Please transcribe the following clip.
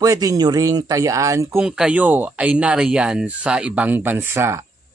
Pwede nyo ring tayaan kung kayo ay nariyan sa ibang bansa.